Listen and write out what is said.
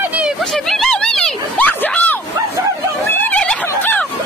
هذيك واش بينا ويلي رجعوا رجعوا ويلي الحمقى.